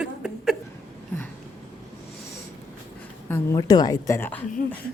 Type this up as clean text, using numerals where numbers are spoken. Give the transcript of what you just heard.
അങ്ങോട്ട് വായിത്തരാം.